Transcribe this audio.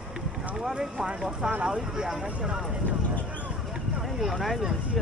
我咧看五三楼彼边，较啥物？扭来扭去。